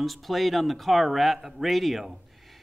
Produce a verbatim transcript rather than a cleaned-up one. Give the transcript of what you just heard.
Played on the car ra- radio.